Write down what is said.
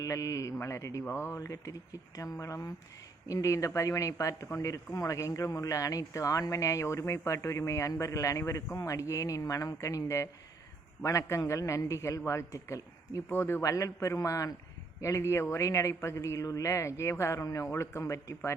வள்ளல் மலரடி வாழ்க. திருச்சிற்றம்பலம். இன்று இந்த பதிவினை பார்த்து கொண்டிருக்கும் உலகெங்கிலும் உள்ள அனைத்து ஆன்மநேய ஒருமைப்பாட்டுரிமை அன்பர்கள் அனைவருக்கும் அடியேனின் மனம் கனிந்த வணக்கங்கள், நன்றிகள், வாழ்த்துக்கள். இப்போது வள்ளல் பெருமான் எழுதிய உரைநடை பகுதியில் உள்ள ஜீவகாருண்ய ஒழுக்கம் பற்றி பார்த்து.